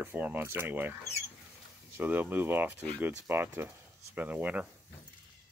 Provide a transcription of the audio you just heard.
or 4 months anyway. So they'll move off to a good spot to spend the winter.